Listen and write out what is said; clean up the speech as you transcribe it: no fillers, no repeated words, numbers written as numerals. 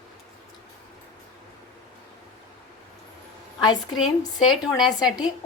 Ice cream set होण्यासाठी.